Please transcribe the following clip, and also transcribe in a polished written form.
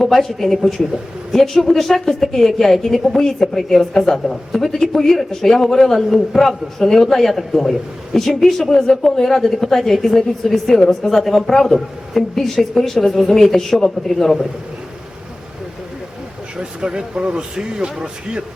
Побачити і не почути. І якщо буде ще хтось такий, як я, який не побоїться прийти і розказати вам, то ви тоді повірите, що я говорила, ну, правду, що не одна я так думаю. І чим більше буде з Верховної Ради депутатів, які знайдуть собі сили розказати вам правду, тим більше і скоріше ви зрозумієте, що вам потрібно робити. Щось скажіть про Росію, про Схід.